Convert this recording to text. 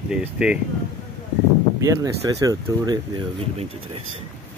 De este viernes 13 de octubre de 2023.